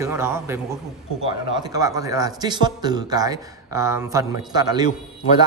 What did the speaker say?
Nào đó về một cuộc gọi nào đó thì các bạn có thể là trích xuất từ cái phần mà chúng ta đã lưu. Ngoài ra.